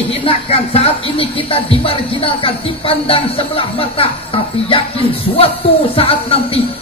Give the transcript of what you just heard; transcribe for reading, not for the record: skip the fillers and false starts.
Dihinakan, saat ini kita dimarginalkan, dipandang sebelah mata, tapi yakin suatu saat nanti.